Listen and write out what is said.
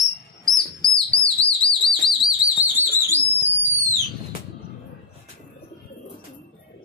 (no speech)